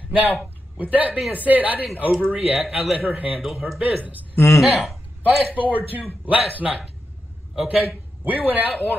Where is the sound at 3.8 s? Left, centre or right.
Right.